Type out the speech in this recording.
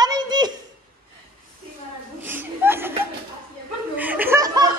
Ini.